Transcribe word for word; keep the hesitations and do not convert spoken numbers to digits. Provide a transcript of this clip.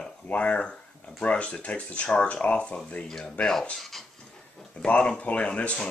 Wire a brush that takes the charge off of the uh, belt. The bottom pulley on this one